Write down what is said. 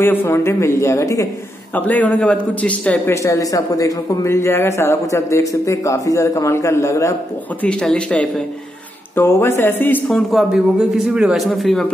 ये फॉन्ट मिल जाएगा, ठीक है। अप्लाई होने के बाद कुछ इस टाइप का स्टाइलिश आपको देखने को मिल जाएगा। सारा कुछ आप देख सकते हैं, काफी ज्यादा कमाल का लग रहा है, बहुत ही स्टाइलिश टाइप है। तो बस ऐसे ही इस फोन को आप वीवो के किसी भी डिवाइस में फ्री में।